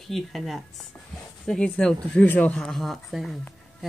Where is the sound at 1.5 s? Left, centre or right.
Centre.